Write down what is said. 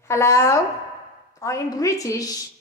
Hello, I'm British.